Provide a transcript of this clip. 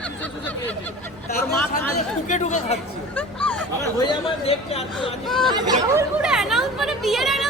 ওর মা ঠুকে ঠুকে খাচ্ছে। আবার হয়ে আবার দেখছে আর কেউ আছে কিনা। রাহুল পুরো অ্যানাউন্স, মানে বিয়ের।